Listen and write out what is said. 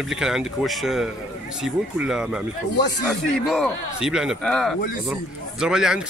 اللي كان عندك واش سيبولك ولا ما عملتش؟ هو سيبو. سيب العنب. هو اللي سيب. الضربة اللي عندك.